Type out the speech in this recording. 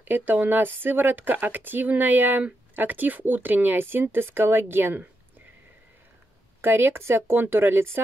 Это у нас сыворотка активная, актив утренняя, синтез коллаген. Коррекция контура лица.